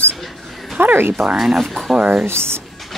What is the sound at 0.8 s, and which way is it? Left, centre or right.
Speech, right.